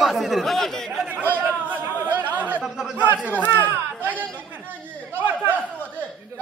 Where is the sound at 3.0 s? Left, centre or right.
Right.